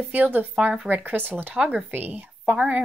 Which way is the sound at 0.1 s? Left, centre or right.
Right.